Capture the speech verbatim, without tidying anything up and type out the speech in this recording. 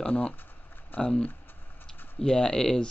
Or not. Um, yeah, it is.